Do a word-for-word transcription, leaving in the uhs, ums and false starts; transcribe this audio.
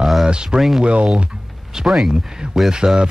Uh, spring will spring with uh,